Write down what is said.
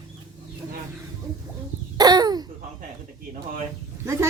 นะ คือของแท้คือตะกี้นะเฮ้ย ไม่ใช่